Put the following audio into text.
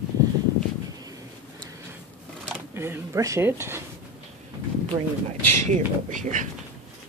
And brush it. Bring my chair over here.